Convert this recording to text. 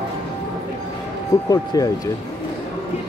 푸드코트야 이제.